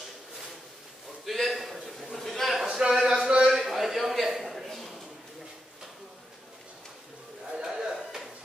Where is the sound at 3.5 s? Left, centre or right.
Centre.